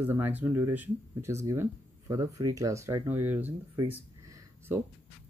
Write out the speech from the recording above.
Is the maximum duration which is given for the free class. Right now you are using the free. So